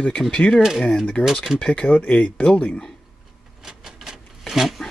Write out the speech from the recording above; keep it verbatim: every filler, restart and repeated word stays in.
The computer, and the girls can pick out a building. Come on.